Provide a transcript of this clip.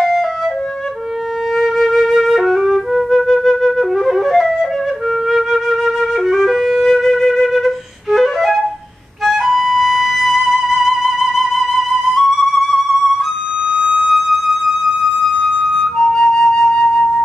(no speech)